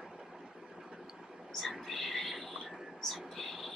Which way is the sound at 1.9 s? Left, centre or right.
Centre.